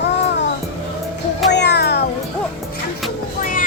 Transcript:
보고야 오고 잠수보고야.